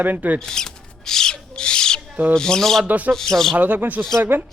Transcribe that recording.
728। তো ধন্যবাদ দর্শক, সবাই ভালো থাকবেন, সুস্থ থাকবেন।